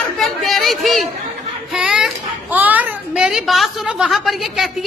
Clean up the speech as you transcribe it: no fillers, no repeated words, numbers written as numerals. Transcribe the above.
रुपए दे रही थी हैं। और मेरी बात सुनो, वहां पर ये कहती।